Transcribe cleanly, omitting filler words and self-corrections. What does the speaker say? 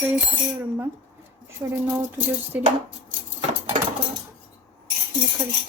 Buraya kuruyorum ben. Şöyle nohutu göstereyim. Hatta şimdi karıştırayım.